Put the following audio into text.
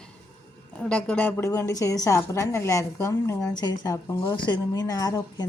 இடக்கிட இப்படி வேண்டி செய்து சாப்பிட்றா நல்லாயிருக்கும். நீங்களும் செய்து சாப்பிடுங்க. சிறு மீன் ஆரோக்கியம்.